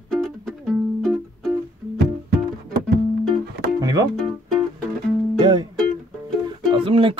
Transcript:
On y va? Yeah. Azimlik.